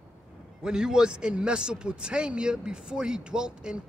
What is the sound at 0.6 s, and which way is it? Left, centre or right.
Speech, centre.